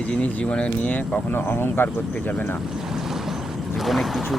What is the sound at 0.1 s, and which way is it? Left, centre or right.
Speech, left.